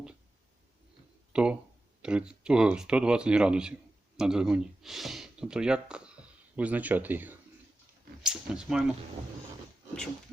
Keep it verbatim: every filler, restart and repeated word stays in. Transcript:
сто тридцять, о, сто двадцять градусів на двигуні. Тобто як визначати їх? Ось маємо, щоб